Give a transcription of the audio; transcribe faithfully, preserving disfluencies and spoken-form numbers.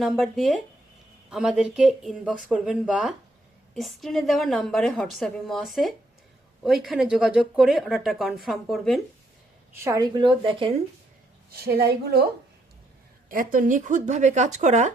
Number দিয়ে আমাদেরকে inbox করবেন বা স্ক্রিনে দেওয়া নাম্বারে হোয়াটসঅ্যাপে ইমো আছে, ওইখানে যোগাযোগ করে অর্ডারটা কনফার্ম করবেন। শাড়িগুলো দেখেন, সেলাইগুলো এত নিখুঁতভাবে কাজ করা।